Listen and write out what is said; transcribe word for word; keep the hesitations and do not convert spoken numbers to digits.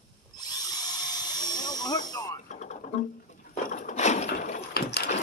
Well, my hook's on.